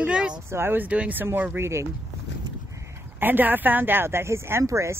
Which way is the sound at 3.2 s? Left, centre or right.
Right.